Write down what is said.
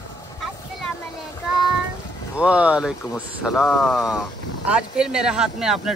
अस्सलाम वालेकुम। वालेकुम अस्सलाम। आज फिर मेरे हाथ में आपने।